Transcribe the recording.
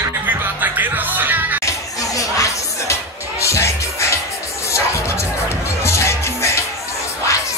We about to get us some. Shake your fat. Show me what you work. Shake your fat. Watch.